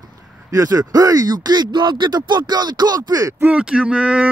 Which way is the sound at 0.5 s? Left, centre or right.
Right.